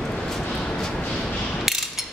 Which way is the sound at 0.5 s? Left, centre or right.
Centre.